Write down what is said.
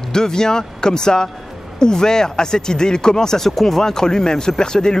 Devient comme ça ouvert à cette idée, il commence à se convaincre lui-même, se persuader.